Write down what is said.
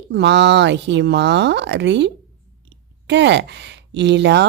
மா ஹிமா ரி க இலா.